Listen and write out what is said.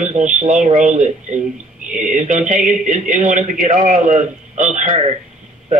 Just gonna slow roll it, and it's gonna take it. It wanted to get all of her. So.